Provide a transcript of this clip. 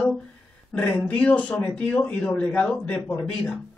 Rendido, sometido y doblegado de por vida.